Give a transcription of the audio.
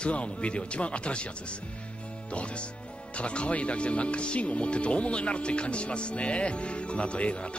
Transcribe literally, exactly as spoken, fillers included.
素顔のビデオ、一番新しいやつです。どうです？ただ可愛いだけじゃなんか芯を持ってて大物になるという感じしますね。この後映画が。